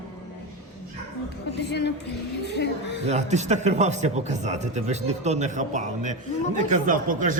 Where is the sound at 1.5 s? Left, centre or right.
Left.